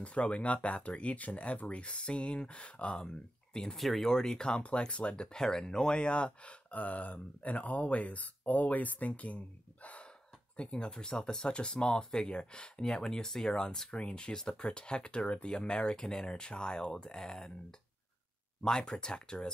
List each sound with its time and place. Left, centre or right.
0.0 s speech: left
3.5 s speech: centre
3.8 s speech: centre
4.1 s speech: centre